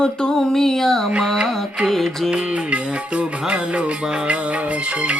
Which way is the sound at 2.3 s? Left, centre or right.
Right.